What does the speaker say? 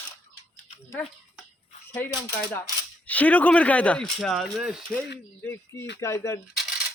হ্যাঁ, সেইরকম কায়দা। সেরকমের কায়দা। সেই যে কি কায়দা।